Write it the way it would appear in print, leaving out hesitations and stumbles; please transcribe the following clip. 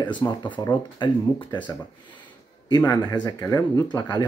اسمها الطفرات المكتسبة. إيه معنى هذا الكلام؟ ويطلق عليها.